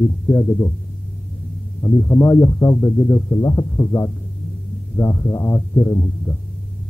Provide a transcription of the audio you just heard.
בין שתי הגדות. המלחמה היא עכשיו בגדר של לחץ חזק וההכרעה טרם הושגה.